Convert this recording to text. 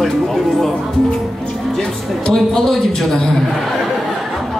Тоюп калды го дейм, че-то.